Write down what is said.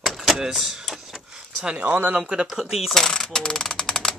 What I can do is turn it on, and I'm going to put these on for.